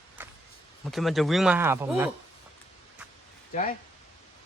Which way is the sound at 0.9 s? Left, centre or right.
Centre.